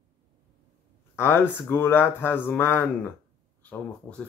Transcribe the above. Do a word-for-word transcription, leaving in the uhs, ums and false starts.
על סגולת הזמן. עכשיו הוא מוסיף.